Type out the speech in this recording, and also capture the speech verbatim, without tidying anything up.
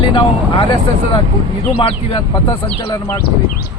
ನಾವು R S S ಇದು ಮಾಡ್ತೀವಿ ಅಂತ ಪಥ ಸಂಚಲನ ಮಾಡ್ತೀವಿ.